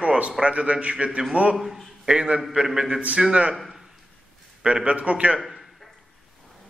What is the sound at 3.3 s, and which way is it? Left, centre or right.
Speech, right.